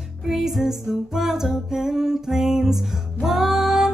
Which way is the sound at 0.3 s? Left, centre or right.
Centre.